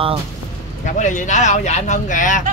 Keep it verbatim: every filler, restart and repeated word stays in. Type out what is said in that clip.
Gặp có điều gì nói không? Dạ anh Hưng kìa.